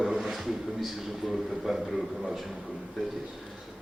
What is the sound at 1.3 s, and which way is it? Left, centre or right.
Speech, centre.